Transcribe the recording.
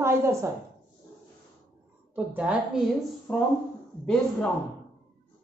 Either side. So that means from base ground.